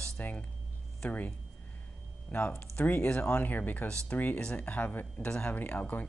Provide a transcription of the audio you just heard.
Mustang 3. Now 3 isn't on here because 3 doesn't have any outgoing.